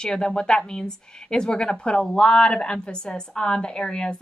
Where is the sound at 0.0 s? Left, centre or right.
Centre.